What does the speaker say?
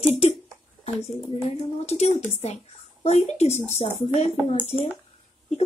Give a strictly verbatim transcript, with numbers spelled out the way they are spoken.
To do. I don't know what to do with this thing. Well, you can do some stuff with it if you want to. You can.